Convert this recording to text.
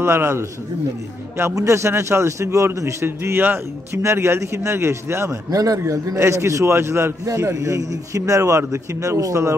Allah razı olsun. Cümlemizden. Ya bunca sene çalıştın, gördün işte dünya kimler geldi kimler geçti değil mi? Neler geldi, neler Eski geçti. Suvacılar Neler geldi. kimler vardı, kimler Oo. ustalar.